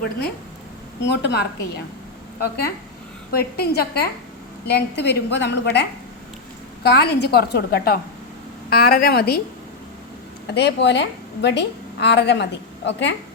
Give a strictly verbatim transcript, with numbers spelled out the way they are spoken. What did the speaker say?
ഇവിടുന്ന് ഇങ്ങോട്ട് മാർക്ക് ചെയ്യണം. ഓക്കെ, അപ്പോൾ എട്ട് ഇഞ്ചൊക്കെ ലെങ്ത്ത് വരുമ്പോൾ നമ്മളിവിടെ കാലിഞ്ച് കുറച്ച് കൊടുക്കാം കേട്ടോ. ആറര മതി. അതേപോലെ ഇവിടെ ആറര മതി. ഓക്കെ.